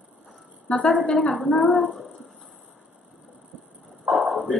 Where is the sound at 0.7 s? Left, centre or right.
Left.